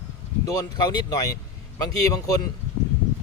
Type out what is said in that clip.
โดนเขานิดหน่อย บางทีบางคน